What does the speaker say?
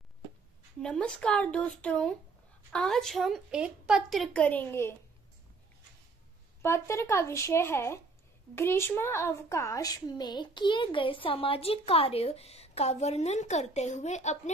नमस्कार दोस्तों, आज हम एक पत्र करेंगे। पत्र का विषय है ग्रीष्मावकाश में किए गए सामाजिक कार्य का वर्णन करते हुए अपने।